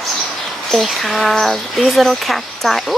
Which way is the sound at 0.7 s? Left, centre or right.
Centre.